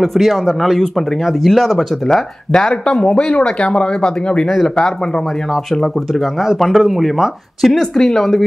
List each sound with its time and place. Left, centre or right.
0.0 s speech: centre
2.5 s speech: centre
5.5 s speech: centre